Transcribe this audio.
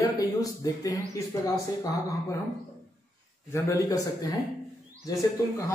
का यूज देखते हैं किस प्रकार से कहाँ कहाँ पर हम जनरली कर सकते हैं। जैसे तुम कहाँ।